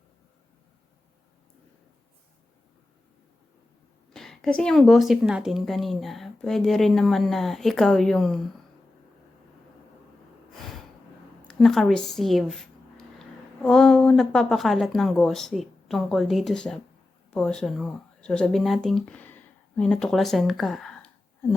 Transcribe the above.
Kasi yung gossip natin kanina, pwede rin naman na ikaw yung naka-receive o nagpapakalat ng gossip tungkol dito sa person mo. So, sabihin natin may natuklasan ka.